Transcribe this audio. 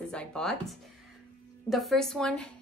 I bought. The first one